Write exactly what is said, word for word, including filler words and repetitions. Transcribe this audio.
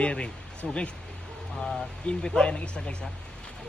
Berry. So guys, uh, uh, tayo ng isa guys ha.